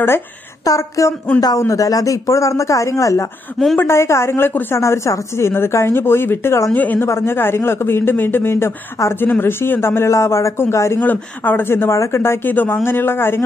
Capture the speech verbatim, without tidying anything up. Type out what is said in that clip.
അവിടെ തർക്കം ഉണ്ടാവുന്നത്. അല്ലാതെ ഇപ്പോൾ നടന്ന കാര്യങ്ങളല്ല, മുമ്പുണ്ടായ കാര്യങ്ങളെക്കുറിച്ചാണ് അവർ ചർച്ച ചെയ്യുന്നത്. കഴിഞ്ഞു പോയി വിട്ടുകളഞ്ഞു എന്ന് പറഞ്ഞ കാര്യങ്ങളൊക്കെ വീണ്ടും വീണ്ടും വീണ്ടും അർജുനും ഋഷിയും തമ്മിലുള്ള വഴക്കും കാര്യങ്ങളും അവിടെ ചെന്ന് വഴക്കുണ്ടാക്കിയതും അങ്ങനെയുള്ള കാര്യങ്ങൾ.